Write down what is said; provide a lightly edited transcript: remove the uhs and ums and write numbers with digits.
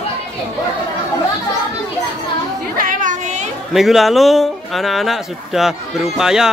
Minggu lalu anak-anak sudah berupaya.